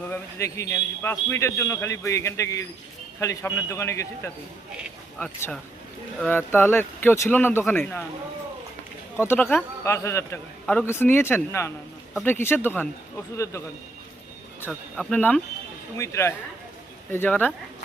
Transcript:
আমি তো দেখিনি, আমি 5 মিনিটের জন্য খালি এখান থেকে গেছি, খালি সামনের দোকানে গেছি তাতেই। আচ্ছা, তাহলে কেউ ছিল না দোকানে? না না। কত টাকা? 5,000 টাকা। আরও কিছু নিয়েছেন? না না না। আপনি কিসের দোকান? ওষুধের দোকান। আচ্ছা, আপনার নাম? সুমিত রায়। এই জায়গাটা?